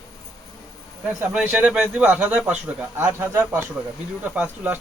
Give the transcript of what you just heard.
Friends, আমরা এই শাড়ির প্রাইস দিব 8500 টাকা, 8500 টাকা। ভিডিওটা first to last.